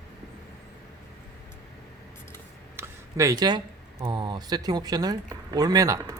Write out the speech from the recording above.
네, 이제 세팅 옵션을 올메나.